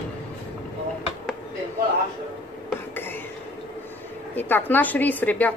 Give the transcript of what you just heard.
Итак, наш рис, ребята.